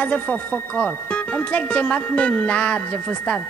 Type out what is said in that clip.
For fokol. Eintlik jy maak my naar, jy verstaan.